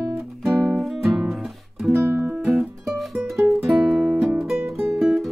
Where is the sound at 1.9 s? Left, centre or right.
Right.